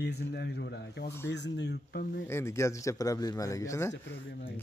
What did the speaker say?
Benzindan yuraveradi aka. Hozir benzinda yuribman men. Endi gazcha problemalar uchun. Problema.